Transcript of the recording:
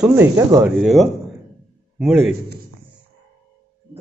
सुन नहीं क्या गाड़ी देखो मुड़ गई।